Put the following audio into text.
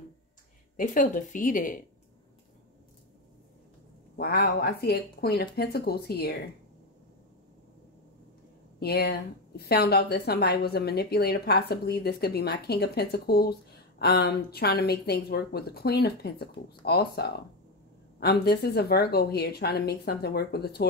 They feel defeated. Wow, I see a Queen of Pentacles here. Yeah, found out that somebody was a manipulator, possibly. This could be my King of Pentacles. Trying to make things work with the Queen of Pentacles also. This is a Virgo here trying to make something work with the Taurus.